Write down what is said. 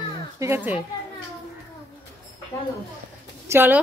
ঠিক আছে, চলো।